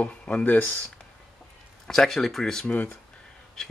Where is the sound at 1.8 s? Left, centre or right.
Centre.